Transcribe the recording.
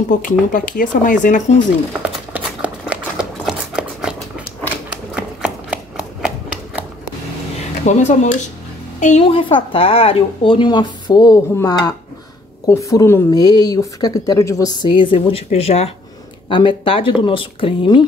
Um pouquinho para que essa maisena cozinhe. Bom, meus amores, em um refratário ou em uma forma com furo no meio, fica a critério de vocês, eu vou despejar a metade do nosso creme.